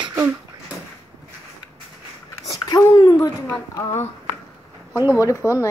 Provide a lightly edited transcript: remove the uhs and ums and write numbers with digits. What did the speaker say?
시켜 먹는 거지만, 아, 방금 머리 보였나요?